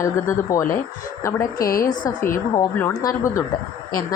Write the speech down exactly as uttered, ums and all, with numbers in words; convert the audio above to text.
നൽകുന്നത് പോലെ നമ്മുടെ K S F ഇയും home loan നൽകുന്നുണ്ട്. എന്നാൽ.